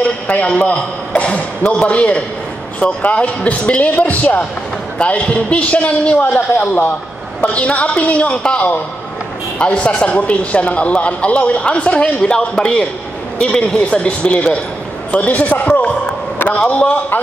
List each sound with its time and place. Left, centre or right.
0.0 s a man's voice: left